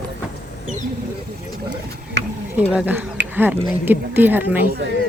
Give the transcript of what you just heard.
हे बघा हरणाई, किती हरणाई.